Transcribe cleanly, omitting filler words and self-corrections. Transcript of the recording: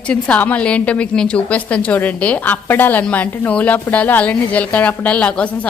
వచ్చిన సామాన్లు ఏంటో మీకు నేను చూపిస్తాను చూడండి. అప్పడాలు అనమాట, నూలు అప్పడాలు, అలానే జీలకర్ర అప్పడాలు నా కోసం.